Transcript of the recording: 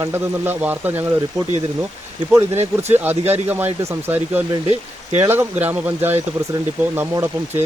കണ്ടതെന്നുള്ള വാർത്ത ഞങ്ങൾ റിപ്പോർട്ട് ചെയ്തിരുന്നു. ഇപ്പോൾ ഇതിനെക്കുറിച്ച് ആധികാരികമായിട്ട് സംസാരിക്കുവാൻ വേണ്ടി കേളകം ഗ്രാമപഞ്ചായത്ത് പ്രസിഡന്റ് ഇപ്പോൾ നമ്മോടൊപ്പം.